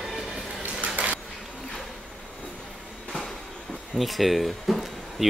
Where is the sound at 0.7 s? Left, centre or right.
Right.